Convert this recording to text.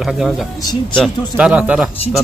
한잔 하자. 자, 따라, 따라.